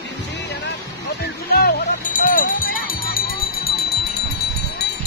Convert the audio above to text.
Harap dito!